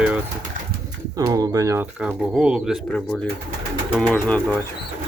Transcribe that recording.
Оце. Ну, голубенятка або голуб десь приболів, то можна дати.